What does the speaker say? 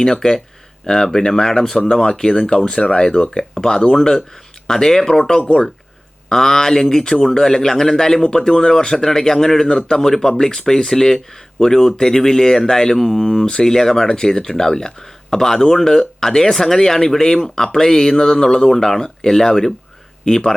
സീനൊക്കെ പിന്നെ മാഡം സ്വന്തമാക്കിയതും കൗൺസിലറായതുമൊക്കെ. അപ്പോൾ അതുകൊണ്ട് അതേ പ്രോട്ടോക്കോൾ ലംഘിച്ചുകൊണ്ട്, അല്ലെങ്കിൽ അങ്ങനെ എന്തായാലും 33.5 വർഷത്തിനിടയ്ക്ക് അങ്ങനെ ഒരു നൃത്തം ഒരു പബ്ലിക് സ്പേസിൽ, ഒരു തെരുവിൽ എന്തായാലും ശ്രീലേഖ മാഡം ചെയ്തിട്ടുണ്ടാവില്ല. അപ്പോൾ അതുകൊണ്ട് അതേ സംഗതിയാണ് ഇവിടെയും അപ്ലൈ ചെയ്യുന്നതെന്നുള്ളത് കൊണ്ടാണ് എല്ലാവരും ഈ